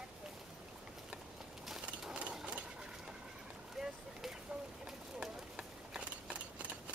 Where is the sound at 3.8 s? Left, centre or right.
Centre.